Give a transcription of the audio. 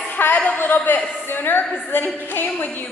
Head a little bit sooner, because then he came with you.